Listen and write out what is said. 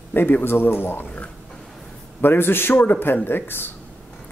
Maybe it was a little longer. But it was a short appendix.